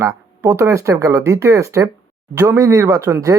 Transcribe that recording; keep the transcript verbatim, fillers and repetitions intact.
প্রথম স্টেপ গেল। দ্বিতীয় স্টেপ, জমি নির্বাচন। যে।